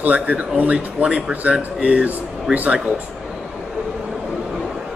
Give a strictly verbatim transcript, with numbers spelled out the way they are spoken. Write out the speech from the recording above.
Collected, only twenty percent is recycled.